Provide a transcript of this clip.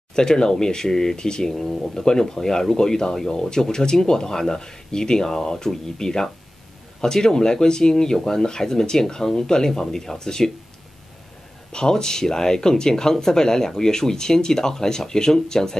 在这儿呢，我们也是提醒我们的观众朋友啊，如果遇到有救护车经过的话呢，一定要注意避让。好，接着我们来关心有关孩子们健康锻炼方面的一条资讯。跑起来更健康，在未来2个月，数以千计的奥克兰小学生将参。